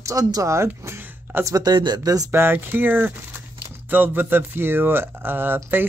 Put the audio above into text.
Untied. As within this bag here, filled with a few face